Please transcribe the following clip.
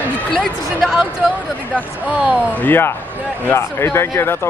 Die kleuters in de auto, dat ik dacht, oh. Ja, ik denk dat.